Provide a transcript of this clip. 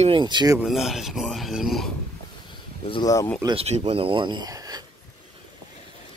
Evening too, but not as much. There's a lot more, less people in the morning.